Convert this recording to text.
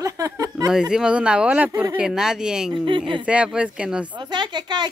Nos hicimos una bola porque nadie, o sea, pues que nos... O sea que cada